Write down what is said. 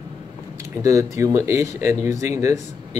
Into the tumor edge and using this.